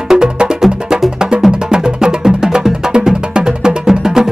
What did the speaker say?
(no speech)